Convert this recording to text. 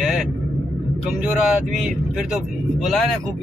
है। कमजोर आदमी फिर तो बोला ना खूब।